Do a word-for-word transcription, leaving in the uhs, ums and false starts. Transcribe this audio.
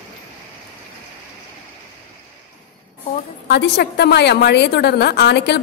അതിശക്തമായ മഴയെ തുടർന്ന് ആനക്കൽ.